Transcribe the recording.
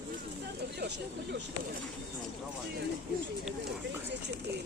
Так.